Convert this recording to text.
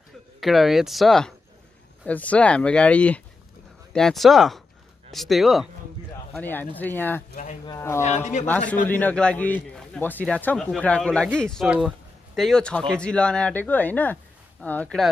केटाहरू यता छ, यता छ, हाम्रो गाडी त्यहाँ छ, त्यस्तै हो। अनि हामी चाहिँ यहाँ मासु लिनको लागि बसिरहेको छौँ कुखुराको लागि। सो त्यही हो, 6 केजी लान आँटेको होइन। केटा।